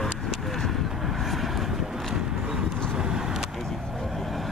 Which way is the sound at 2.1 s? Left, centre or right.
Centre.